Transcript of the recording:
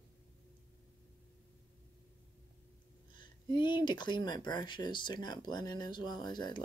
I need to clean my brushes. They're not blending as well as I'd